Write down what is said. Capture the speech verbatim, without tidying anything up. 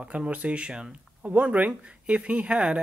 Conversation, wondering if he had.